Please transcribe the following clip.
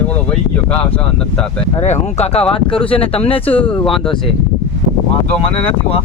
ઓલો વહી ગયો, કા સહન નથી થતા. અરે હું કાકા વાત કરું છું ને, તમને શું વાંધો છે? વાંધો મને નથી.